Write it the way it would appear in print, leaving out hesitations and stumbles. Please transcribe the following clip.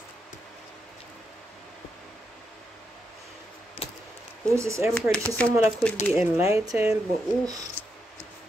Who's this Emperor? This is someone that could be enlightened, but oof.